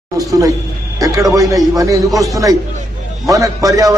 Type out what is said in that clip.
వస్తున్నాయి, ఎక్కడ పోయినాయి, ఇవన్నీ ఎందుకు వస్తున్నాయి? మనకు పర్యావరణ.